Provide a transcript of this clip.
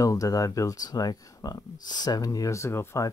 That I built like 7 years ago, 5.